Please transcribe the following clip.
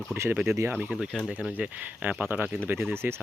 খুঁটির সাথে বেঁধে দিয়ে আমি কিন্তু এখানে দেখেন যে পাতাটা কিন্তু বেঁধে দিয়েছি।